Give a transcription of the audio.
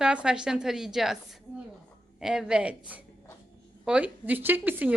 Daha saçlarını tarayacağız. Evet. Oy, düşecek misin?